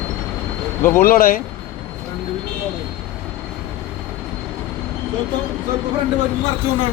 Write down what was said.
ഇപ്പോൾ ഫുൾ ലോഡായി. സ്വല്പം ഫ്രണ്ട് മറിച്ചുകൊണ്ടാണ്.